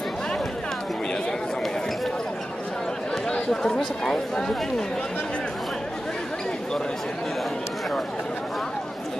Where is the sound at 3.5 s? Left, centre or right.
Centre.